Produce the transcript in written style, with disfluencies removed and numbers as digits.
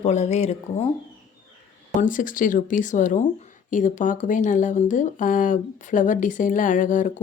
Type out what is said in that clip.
போலவே இருக்கும். 160 ருபீஸ் வரும். இது பார்க்கவே நல்லா வந்து ஃப்ளவர் டிசைனில் அழகாக இருக்கும்.